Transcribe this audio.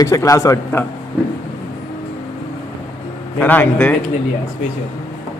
पेक्षा क्लास वाटता. खरं सांगते. घेतलेली आहे स्पेशल.